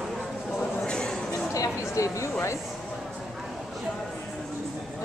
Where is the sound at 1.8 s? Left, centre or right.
Left.